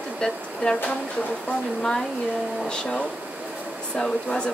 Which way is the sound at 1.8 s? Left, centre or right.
Centre.